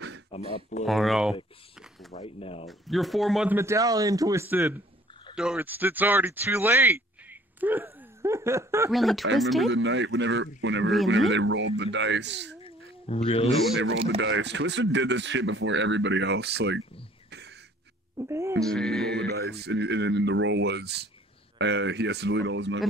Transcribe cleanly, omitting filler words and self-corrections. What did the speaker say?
I'm uploading the fix right now. You're 4 month medallion, Twisted. No, it's already too late. Really, Twisted? I remember the night whenever they rolled the dice. Really? No, when they rolled the dice. Twisted did this shit before everybody else. Like, they rolled the dice, and then the roll was he has to delete all his.